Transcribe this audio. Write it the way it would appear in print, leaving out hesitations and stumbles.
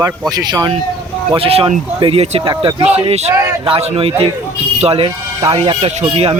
প্রশাসন বেরিয়েছে একটা বিশেষ রাজনৈতিক দলের, তারই একটা ছবি আমি।